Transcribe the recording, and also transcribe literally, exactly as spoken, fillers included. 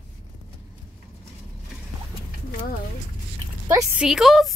Whoa. There's seagulls?